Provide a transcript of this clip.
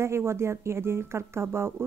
عوض يعني الكركبه.